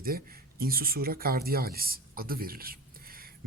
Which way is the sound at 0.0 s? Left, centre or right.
Right.